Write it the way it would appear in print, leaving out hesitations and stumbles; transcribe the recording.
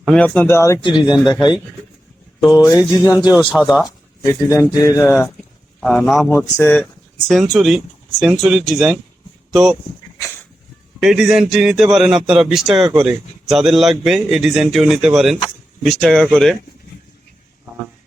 আমি আপনাদের আরেকটি ডিজাইন দেখাই। তো এই ডিজাইনটিও সাদা। এই ডিজাইনটির নাম হচ্ছে century, century design. তো এই ডিজাইনটি নিতে পারেন আপনারা 20 টাকা করে। যাদের লাগবে এই ডিজাইনটিও নিতে পারেন 20 টাকা করে।